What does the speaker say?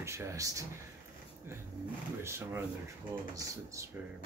Chest, and with some other tools, it's very